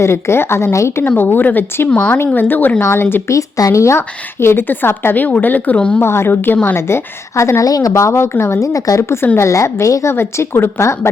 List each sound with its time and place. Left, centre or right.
0.0 s a woman's voice: left
1.0 s a woman's voice: left
1.9 s speech: centre
2.1 s a woman's voice: left
2.8 s a woman's voice: left
3.2 s a woman's voice: left
6.0 s a woman's voice: left
7.6 s speech: left
7.9 s speech: left
8.6 s a woman's voice: left
9.4 s a woman's voice: left